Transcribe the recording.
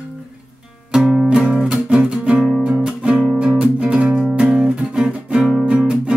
(no speech)